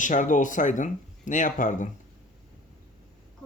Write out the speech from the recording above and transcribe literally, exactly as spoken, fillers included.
Dışarıda olsaydın ne yapardın?